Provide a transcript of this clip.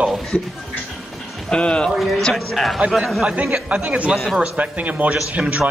I think it's less of a respect thing and more just him trying.